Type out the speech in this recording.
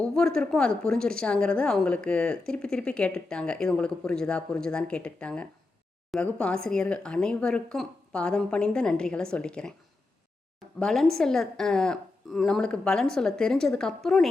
ஒவ்வொருத்தருக்கும் அது புரிஞ்சிருச்சாங்கிறது அவங்களுக்கு திருப்பி திருப்பி கேட்டுக்கிட்டாங்க. இது உங்களுக்கு புரிஞ்சுதா புரிஞ்சுதான்னு கேட்டுக்கிட்டாங்க. வகுப்பு ஆசிரியர்கள் அனைவருக்கும் பாதம் பணிந்த நன்றிகளை சொல்லிக்கிறேன். பலன் சொல்ல நம்மளுக்கு பலன் சொல்ல தெரிஞ்சதுக்கப்புறம்.